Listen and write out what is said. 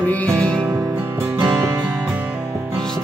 Me. Just